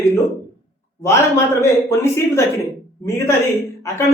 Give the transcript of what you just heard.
వీళ్ళు వాళ్ళకి మాత్రమే కొన్ని సీట్లు దక్కినాయి. మిగతాది అక్కడ.